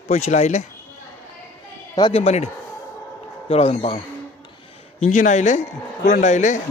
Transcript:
போயிடுச்சுல oil. எல்லாத்தையும் பண்ணிவிடு. எவ்வளோ ஆகுதுன்னு பார்க்கலாம். Engine oil, coolant oil.